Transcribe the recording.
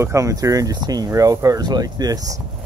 Coming through and just seeing rail cars like this.